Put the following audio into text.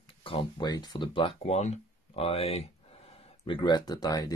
Can't wait for the black one. I regret that I